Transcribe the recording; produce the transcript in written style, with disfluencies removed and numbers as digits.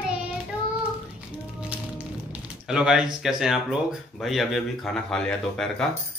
Hello guys, कैसे हैं आप लोग? भाई अभी अभी खाना खा लिया दोपहर का।